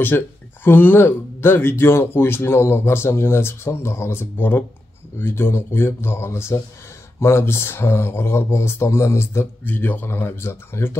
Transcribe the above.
O'sha kunida videoni qo'yishlikni Alloh barchamizga nasib qilsin. Xudo xohlasa borib videoni qo'yib, xudo xohlasa mana biz Qoraqalpog'istondamiz deb video qilaman обязательно.